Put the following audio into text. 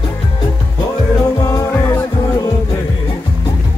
Oi rumores.